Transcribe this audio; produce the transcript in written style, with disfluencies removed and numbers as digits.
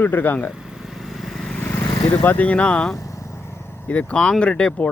இருக்காங்க. இது பார்த்தீங்கன்னா இது காங்கிரீட்டே.